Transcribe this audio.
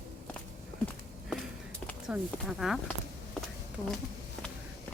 전 이따가 또.